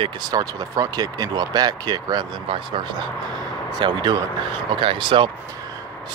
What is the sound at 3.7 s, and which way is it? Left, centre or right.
Speech, right.